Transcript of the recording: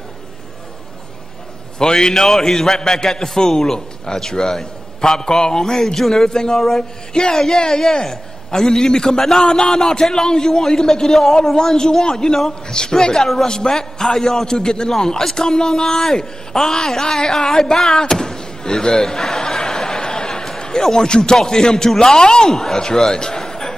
Before you know it, he's right back at the fool. Look. That's right. Pop call home. Hey, Junior, everything all right? Yeah. You need me to come back? No, no, no. Take long as you want. You can make it all the runs you want, you know. You ain't got to rush back. How y'all two getting along? It's come along all right. All right, all right, all right, bye. Amen. You don't want you to talk to him too long. That's right.